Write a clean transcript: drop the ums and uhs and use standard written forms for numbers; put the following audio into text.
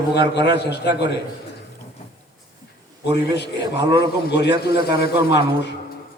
উপকার করার চেষ্টা করে, পরিবেশকে ভালো রকম গড়িয়া তুলে তারা কয় মানুষ।